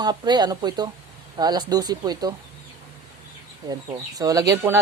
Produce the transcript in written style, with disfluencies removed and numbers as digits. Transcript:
Mga pre, ano po ito? Alas 12 po ito. Ayan po. So lagyan po natin.